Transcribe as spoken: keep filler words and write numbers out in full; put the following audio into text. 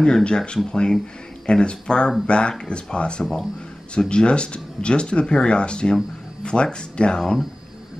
Your injection plane and as far back as possible. So just, just to the periosteum, flex down.